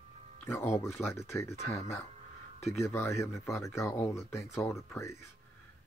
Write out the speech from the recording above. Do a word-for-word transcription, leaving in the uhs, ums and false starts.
I always like to take the time out to give our Heavenly Father God all the thanks, all the praise.